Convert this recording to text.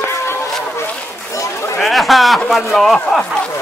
ฟันหลอ